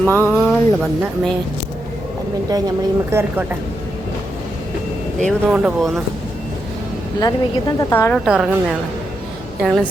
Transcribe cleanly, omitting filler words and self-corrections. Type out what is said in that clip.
മാളിൽ വന്ന് ഒരു മിനിറ്റ് നമ്മൾ ഈ കയറിക്കോട്ടെ. ദൈവം കൊണ്ട് പോകുന്നു. എല്ലാവരും മിക്കതെന്താ താഴോട്ട് ഇറങ്ങുന്നതാണ്. ഞങ്ങൾ.